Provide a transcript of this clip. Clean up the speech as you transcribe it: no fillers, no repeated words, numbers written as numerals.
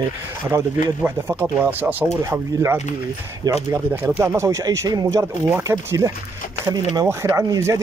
اقعد بيد واحدة فقط واصور، يحاول يلعب يعض بقرضي داخل. لا ما أسوي اي شيء، مجرد مواكبتي له تخليه لما يوخر عني زيادة.